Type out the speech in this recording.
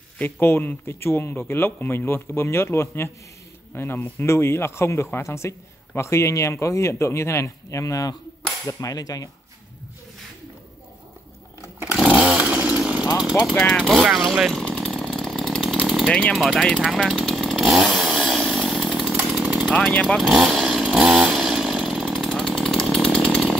Cái côn, cái chuông rồi cái lốc của mình luôn, cái bơm nhớt luôn nhé. Đây là một lưu ý là không được khóa thắng xích. Và khi anh em có cái hiện tượng như thế này, em giật máy lên cho anh ạ. Đó, bóp ga mà nó lên. Để anh em mở tay thắng ra. Đó, anh em bóp. Đó.